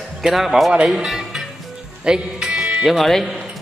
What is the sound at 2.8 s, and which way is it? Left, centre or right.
Speech, centre.